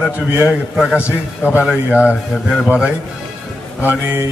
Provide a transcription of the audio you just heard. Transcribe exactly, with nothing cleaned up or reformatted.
To be here. प्रकाशजी, तपाईँलाई धेरै धेरै बधाई। अनि।